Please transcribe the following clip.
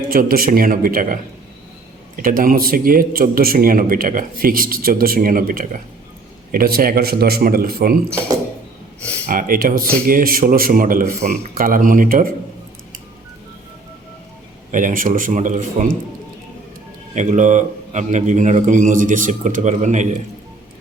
1499 টাকা। এটার দাম হচ্ছে গিয়ে 1499 টাকা, ফিক্সড 1499 টাকা। এটা হচ্ছে 1110 মডেলের ফোন। আর এটা হচ্ছে গিয়ে 1600 মডেলের phone, colour monitor. এই দেখেন 1600 মডেলের ফোন। এগুলো আপনি বিভিন্ন রকম ইমোজি দিয়ে সেভ করতে পারবেন। এই যে।